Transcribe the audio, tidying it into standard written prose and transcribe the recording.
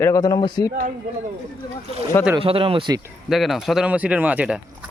এটা কত নম্বর সিট? 17 নম্বর সিট। দেখে নাও, 17 নম্বর সিটের মাছ এটা।